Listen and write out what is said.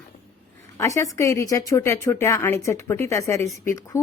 अशाच कैरीच्या छोट्या छोट्या आणि चटपटीत अशा रेसिपीत खूप.